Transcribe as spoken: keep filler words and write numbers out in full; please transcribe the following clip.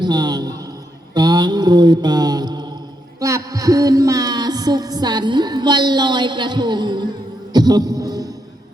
ห่าง ร้างโรยรา กลับคืนมาสุขสันต์วันลอยกระทง ครับ